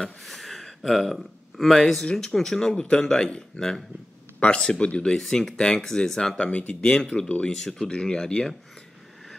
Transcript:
Mas a gente continua lutando aí, né? Participo de dois think tanks exatamente dentro do Instituto de Engenharia.